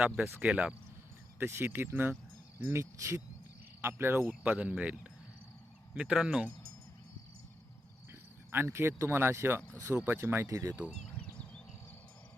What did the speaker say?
अभ्यास केला तर शेतीतनं निश्चित आपल्याला उत्पादन मिळेल. मित्रांनो, आणखी एक तुम्हाला अशा स्वरूपाची माहिती देतो.